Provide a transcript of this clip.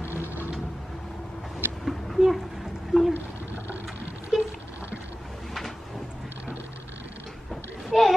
Here, here. Kiss.